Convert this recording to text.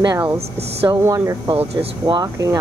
Smells so wonderful just walking